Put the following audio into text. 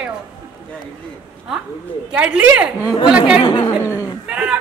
हो? हाँ? क्या इडली है? बोला क्या इडली? मेरा नाम।